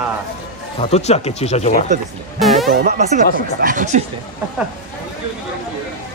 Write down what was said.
さあ、どっちだっけ、駐車場は。ですね。まっすぐだと思います。こっちですね。